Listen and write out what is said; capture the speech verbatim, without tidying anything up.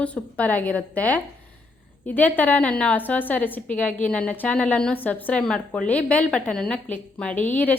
ಸೂಪರಾಗಿರುತ್ತೆ. ಇದೇ ಥರ ನನ್ನ ಹೊಸ ಹೊಸ ರೆಸಿಪಿಗಾಗಿ ನನ್ನ ಚಾನಲನ್ನು ಸಬ್ಸ್ಕ್ರೈಬ್ ಮಾಡಿಕೊಳ್ಳಿ, ಬೆಲ್ ಬಟನನ್ನು ಕ್ಲಿಕ್ ಮಾಡಿ. ಈ.